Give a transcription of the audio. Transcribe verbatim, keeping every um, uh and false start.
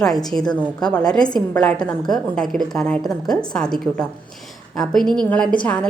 Try ചെയ്ത് നോക്കുക. വളരെ സിമ്പിളായിട്ട് നമുക്ക് ഉണ്ടാക്കിയെടുക്കാനായിട്ട് നമുക്ക് സാധിക്കും കേട്ടോ. അപ്പോൾ ഇനി നിങ്ങളെന്റെ ചാനൽ